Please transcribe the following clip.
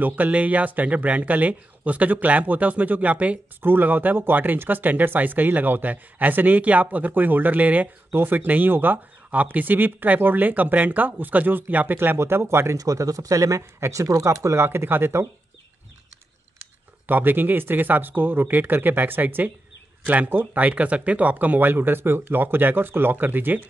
Local ले या standard brand का ले, उसका जो क्लैंप होता है उसमें जो यहाँ पे स्क्रू लगा होता है वो क्वार्टर इंच का स्टैंडर्ड साइज का ही लगा होता है। ऐसे नहीं है कि आप अगर कोई होल्डर ले रहे हैं तो वो फिट नहीं होगा। आप किसी भी ट्राइपॉड लें कम ब्रांड का, उसका जो यहाँ पे क्लैंप होता है वो क्वार्टर इंच का होता है। तो सबसे पहले मैं एक्शन प्रो का आपको लगा के दिखा देता हूँ। तो आप देखेंगे इस तरीके से आप इसको रोटेट करके बैक साइड से क्लैंप को टाइट कर सकते हैं। तो आपका मोबाइल होल्डर इस पर लॉक हो जाएगा और उसको लॉक कर दीजिए।